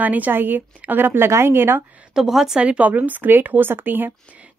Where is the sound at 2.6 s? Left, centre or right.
Right.